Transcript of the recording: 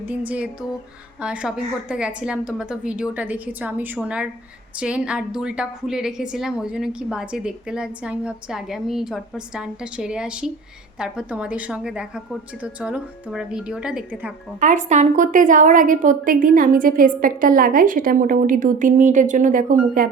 দিন যেহেতু শপিং করতে গেছিলাম, তোমরা তো ভিডিওটা দেখেছো, আমি সোনার চেন আর দুলটা খুলে রেখেছিলাম, ওই জন্য কি বাজে দেখতে লাগছে। আমি ভাবছি আগে আমি ঝটপট স্নানটা সেরে আসি, তারপর তোমাদের সঙ্গে দেখা করছি। তো চলো তোমরা ভিডিওটা দেখতে থাকো। আর স্নান করতে যাওয়ার আগে প্রত্যেক দিন আমি যে ফেস প্যাকটা লাগাই সেটা মোটামুটি 2-3 মিনিটের জন্য দেখো মুখে।